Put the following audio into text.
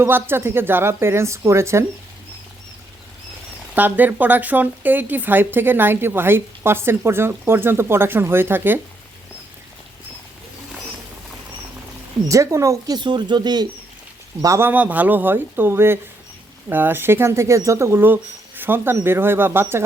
বাচ্চা থেকে যারা প্যারেন্টস করেছেন তাদের প্রোডাকশন 85 থেকে 95% পর্যন্ত প্রোডাকশন হয়ে থাকে। যে কোনো কিছুর যদি বাবা মা ভালো হয় তবে সেখান থেকে যতগুলো সন্তান বের হয় বা বাচ্চা।